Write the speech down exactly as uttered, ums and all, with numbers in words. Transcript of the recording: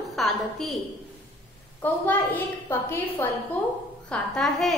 खादति। कौवा एक पके फल को खाता है।